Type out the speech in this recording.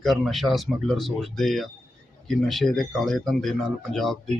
جیکر نشہ سمگلر سوچدے آ کہ نشے دے کالے دھندے نال پنجاب دی۔